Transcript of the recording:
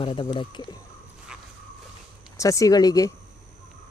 ಮರದ ಬುಡಕ್ಕೆ, ಸಸಿಗಳಿಗೆ.